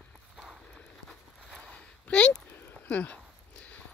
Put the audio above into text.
Bring. Ja.